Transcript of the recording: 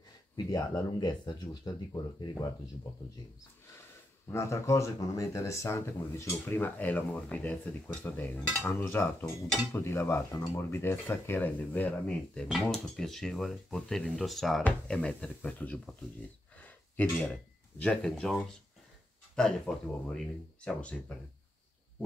Quindi ha la lunghezza giusta di quello che riguarda il giubbotto jeans. Un'altra cosa secondo me interessante, come dicevo prima, è la morbidezza di questo denim. Hanno usato un tipo di lavaggio, una morbidezza che rende veramente molto piacevole poter indossare e mettere questo giubbotto jeans. Che dire, Jack and Jones, taglia forti uomo Rimini, siamo sempre.